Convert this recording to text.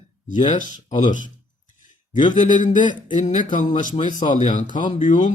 yer alır. Gövdelerinde enine kalınlaşmayı sağlayan kambiyum.